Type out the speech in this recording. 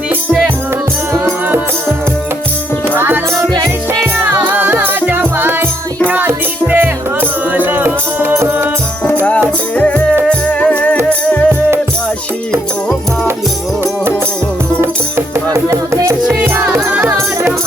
কাঁদিতে হলো, ভালোবেসে আজ আমায় কাঁদিতে হলো। কারে বাসিব ভালো, ভালোবেসে আজ।